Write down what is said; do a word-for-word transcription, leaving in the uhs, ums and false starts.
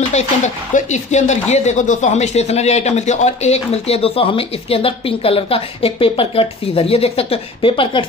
मिलता है इसके अंदर? तो इसके अंदर ये देखो दोस्तों हमें स्टेशनरी आइटम मिलती है और एक मिलती है दोस्तों हमें इसके अंदर पिंक कलर का एक paper cut scissor. ये देख सकते हो पेपर कट।